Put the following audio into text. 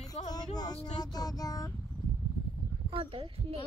نگاه میرم.